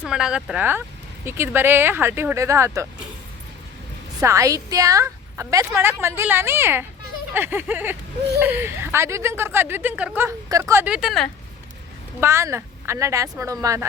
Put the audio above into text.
ಮಾಡಾಕತ್ರ. ಈಕಿದ್ ಬರೇ ಹರಟಿ ಹೊಡೆದ ಆತು. ಸಾಹಿತ್ಯ ಅಭ್ಯಾಸ ಮಾಡಕ್ ಬಂದಿಲ್ಲ ನೀ. ಅದ್ವಿತನ್ ಕರ್ಕೊ, ಅದ್ವಿತನ್ ಕರ್ಕೊ, ಕರ್ಕೊ ಅದ್ವಿತನ. ಬಾನ್ ಅಣ್ಣ, ಡ್ಯಾನ್ಸ್ ಮಾಡೋ ಬಾನ್.